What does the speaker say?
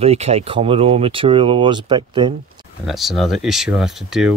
VK Commodore material there was back then. And that's another issue I have to deal